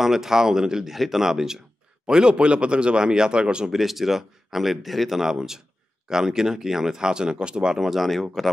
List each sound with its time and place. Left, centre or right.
0.0 s speech: centre
0.9 s a man's voice: centre; by 3.7 s right
3.7 s speech: centre
5.2 s speech: centre
8.0 s speech: centre